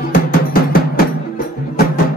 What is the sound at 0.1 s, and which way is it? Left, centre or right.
Music, left.